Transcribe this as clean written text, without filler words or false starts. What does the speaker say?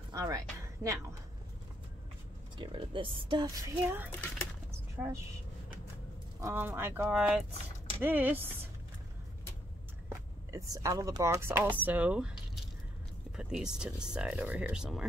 All right, now let's get rid of this stuff here. It's trash. I got this. It's out of the box also. Put these to the side over here somewhere.